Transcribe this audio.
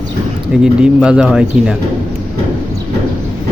দেখি ডিম ভাজা হয় কিনা।